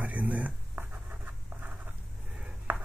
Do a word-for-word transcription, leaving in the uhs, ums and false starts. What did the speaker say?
Right in there.